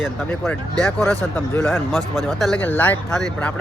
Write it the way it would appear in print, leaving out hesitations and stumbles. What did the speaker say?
તમે એકવાર ડેકોરેશન તમે જોઈ લો હે ને, મસ્ત મજા. અત્યારે લગી લાઇટ થતી પણ આપણે.